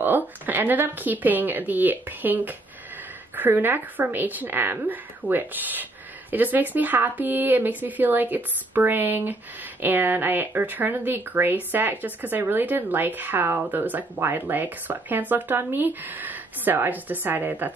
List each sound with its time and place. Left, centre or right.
0.0 s speech: right